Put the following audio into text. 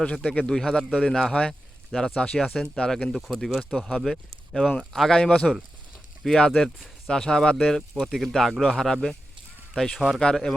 থেকে 2000 যদি না হয়, যারা চাষি আছেন তারা কিন্তু ক্ষতিগ্রস্ত হবে এবং আগামী বছর পেঁয়াজের চাষাবাদের প্রতি কিন্তু আগ্রহ হারাবে। তাই সরকার এবং